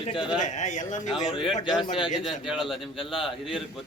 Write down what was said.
ವಿಚಾರ ನಾವು ರೇಟ್ ಜಾಸ್ತಿ ಆಗಿದೆ ಅಂತ ಹೇಳಲ್ಲ, ನಿಮ್ಗೆಲ್ಲ ಹಿರಿಯರಿಗೆ.